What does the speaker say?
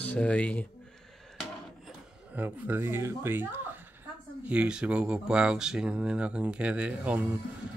See, hopefully it'll be usable for browsing, and then I can get it on.